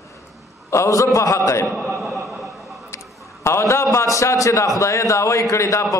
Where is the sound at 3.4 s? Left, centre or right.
Left.